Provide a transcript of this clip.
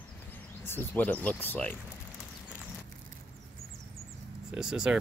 This is what it looks like. So this is our